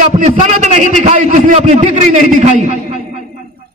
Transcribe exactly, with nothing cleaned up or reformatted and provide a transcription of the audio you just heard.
अपनी सनद नहीं दिखाई, जिसने अपनी डिग्री नहीं दिखाई।